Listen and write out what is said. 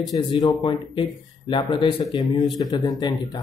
છે 0.8, એટલે આપણે કહી શકીએ mu is greater than tan theta.